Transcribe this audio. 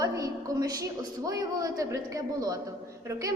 Комиші освоювали те бридке болото. Роки.